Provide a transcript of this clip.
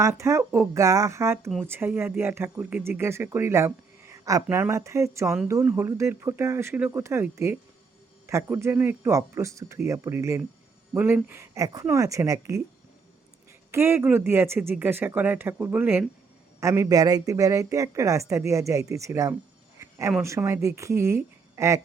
মাথা ও গা হাত মুছাইয়া দিয়া ঠাকুরকে জিজ্ঞাসা করিলাম, আপনার মাথায় চন্দন হলুদের ফোঁটা আসিল কোথা হইতে? ঠাকুর যেন একটু অপ্রস্তুত হইয়া পড়িলেন, বললেন, এখনও আছে নাকি? কে এগুলো দিয়াছে জিজ্ঞাসা করায় ঠাকুর বললেন, আমি বেড়াইতে বেড়াইতে একটা রাস্তা দিয়া যাইতেছিলাম, এমন সময় দেখি এক